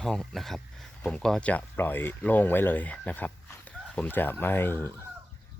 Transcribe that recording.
ห้องนะครับ ผมก็จะปล่อยโล่งไว้เลยนะครับ ผมจะไม่